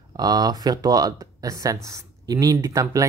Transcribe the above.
Virtual Essence. Ini ditampilkan.